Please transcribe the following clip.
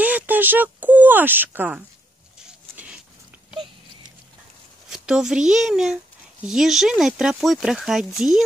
Это же кошка! В то время ежиной тропой проходил.